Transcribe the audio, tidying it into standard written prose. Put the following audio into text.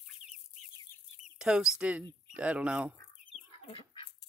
Toasted, I don't know.